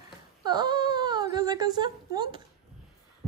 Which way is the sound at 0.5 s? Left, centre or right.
Centre.